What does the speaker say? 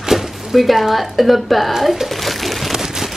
We got the bag.